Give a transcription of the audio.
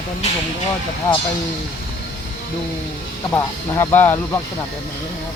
ตอนนี้ผมก็จะพาไป ดูกระบะนะครับ ว่ารูปลักษณะแบบไหนนะครับ